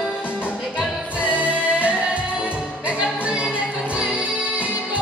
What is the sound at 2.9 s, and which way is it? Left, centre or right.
Music, right.